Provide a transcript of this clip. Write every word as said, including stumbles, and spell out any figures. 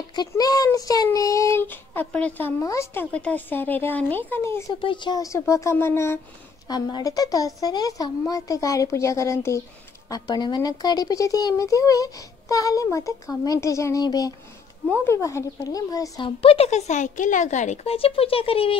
Channel. ଆପଣ ସମସ୍ତଙ୍କୁ ଦଶହରାର ଅନେକ ଅନେକ ଶୁଭେଚ୍ଛା ଓ ଶୁଭକାମନା। ଆମ ଆଡ଼େ ତ ଦଶହରାରେ ସମସ୍ତେ ଗାଡ଼ି ପୂଜା କରନ୍ତି। ଆପଣମାନଙ୍କ ଆଡ଼େ ବି ଯଦି ଏମିତି ହୁଏ, ତାହେଲେ ମୋତେ କମେଣ୍ଟରେ ଜଣାଇବେ। ମୁଁ ବି ବାହାରି ପଡ଼ିଲି, ମୋର ସବୁତକ ସାଇକେଲ ଆଉ ଗାଡ଼ିକୁ ଆଜି ପୂଜା କରିବି।